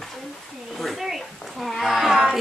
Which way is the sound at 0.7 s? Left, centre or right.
Centre.